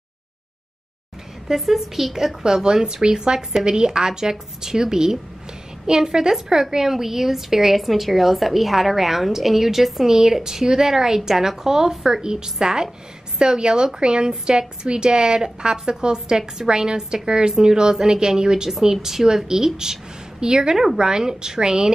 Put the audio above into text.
This is Peak Equivalence Reflexivity Objects 2B. And for this program, we used various materials that we had around, and you just need two that are identical for each set. So yellow crayon sticks we did, popsicle sticks, rhino stickers, noodles, and again, you would just need two of each. You're gonna run, train,